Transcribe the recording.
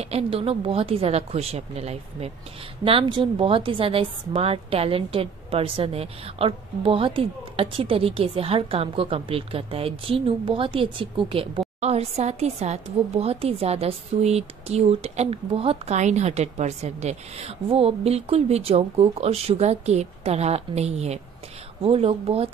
And दोनों बहुत ही ज़्यादा खुश है अपने लाइफ में। नामजून बहुत ही ज़्यादा smart talented person है और बहुत ही अच्छी तरीके से हर काम को कंप्लीट करता है। जीनू बहुत ही अच्छी कुक है और साथ ही साथ वो बहुत ही ज़्यादा sweet, cute and बहुत kind hearted person है। वो बिल्कुल भी जोंगकुक और शुगा के तरह नहीं है। वो लोग बहुत।